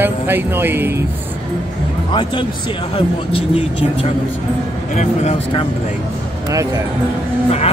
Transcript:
Don't play naive. I don't sit at home watching YouTube channels and everyone else gambling. Okay. But